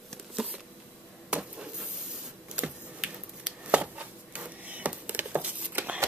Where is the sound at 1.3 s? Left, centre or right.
Right.